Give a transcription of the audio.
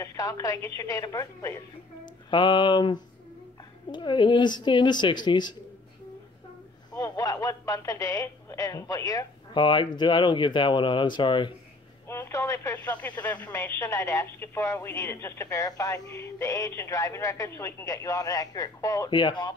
Discount. Could I get your date of birth, please? In the 60s. Well, what month and day and what year? Oh, I don't give that one out. I'm sorry. It's only a personal piece of information I'd ask you for. We need it just to verify the age and driving record so we can get you on an accurate quote. Yeah.